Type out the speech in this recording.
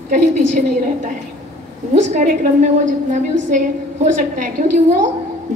कहीं पीछे नहीं रहता है। उस कार्यक्रम में वो जितना भी उससे हो सकता है, क्योंकि वो।